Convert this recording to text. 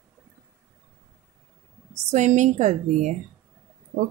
Swimming कर रही है।